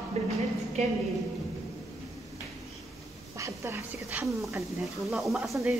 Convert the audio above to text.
بالبنات كاملين. واحد الدار عرفتي كتحمق البنات والله، وما أصلا.